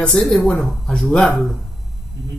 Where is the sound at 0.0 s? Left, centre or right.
Centre.